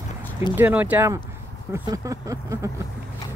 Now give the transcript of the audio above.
Күндү ночам.